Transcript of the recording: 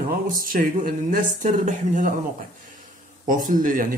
وستشاهدون أن الناس تربح من هذا الموقع. وفي يعني.